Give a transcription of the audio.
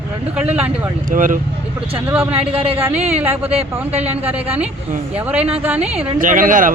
రెండు కళ్ళు లాంటి వాళ్ళు. ఎవరు? ఇప్పుడు చంద్రబాబు నాయుడు గారే కానీ, లేకపోతే పవన్ కళ్యాణ్ గారే కానీ, ఎవరైనా కానీ రెండు జగన్ గారు.